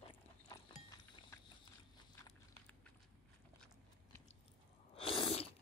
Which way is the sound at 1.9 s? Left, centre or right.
Centre.